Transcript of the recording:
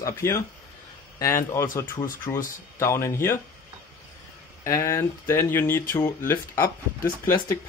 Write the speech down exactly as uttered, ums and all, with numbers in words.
Up here, and also two screws down in here. And then you need to lift up this plastic.